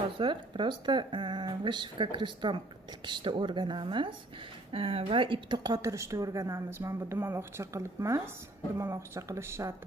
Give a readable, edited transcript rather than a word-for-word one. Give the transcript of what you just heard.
Hozir просто вышивка крестом tikishni o'rganamiz va ipni qotirishni o'rganamiz. Mana bu dumaloqcha qilib emas, dumaloqcha qilish shart.